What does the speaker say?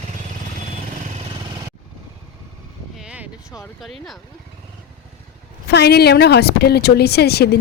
হ্যাঁ, এটা সরকারি না। ফাইনালি আমরা হসপিটালে চলে এসেছি। সেদিন।